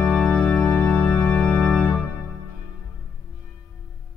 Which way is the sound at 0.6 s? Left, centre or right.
Left.